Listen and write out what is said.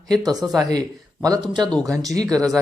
हे तसंच आहे. मला तुमच्या दोघांचीही गरज आहे.